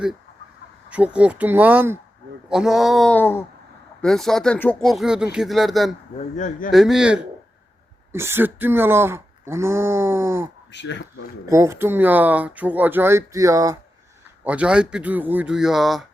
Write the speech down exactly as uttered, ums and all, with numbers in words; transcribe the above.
Çok korktum lan. Ana. Ben zaten çok korkuyordum kedilerden. Gel gel gel. Emir. Hissettim ya la. Ana. Bir şey yapmaz. Korktum ya. Çok acayipti ya. Acayip bir duyguydu ya.